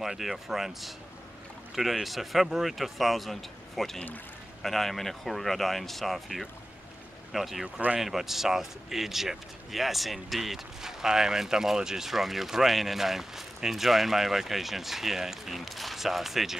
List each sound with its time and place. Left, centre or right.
0.0 s speech: centre
7.6 s speech: right
8.0 s speech: centre